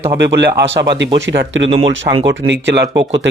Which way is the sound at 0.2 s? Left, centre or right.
Right.